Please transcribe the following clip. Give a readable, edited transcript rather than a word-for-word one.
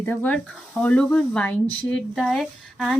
The work all over wine shade دا ہے and.